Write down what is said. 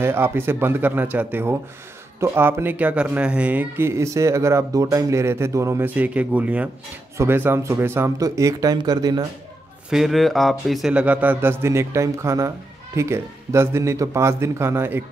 है, आप इसे बंद करना चाहते हो तो आपने क्या करना है कि इसे अगर आप 2 टाइम ले रहे थे, दोनों में से एक एक गोलियां सुबह शाम सुबह शाम, तो एक टाइम कर देना। फिर आप इसे लगातार 10 दिन एक टाइम खाना, ठीक है, 10 दिन नहीं तो 5 दिन खाना एक।